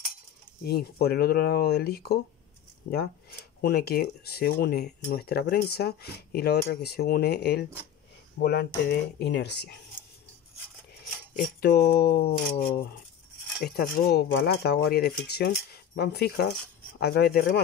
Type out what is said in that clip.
Y por el otro lado del disco, ¿ya? Una que se une nuestra prensa y la otra que se une el volante de inercia. Estas dos balatas o áreas de fricción van fijas a través de remaches.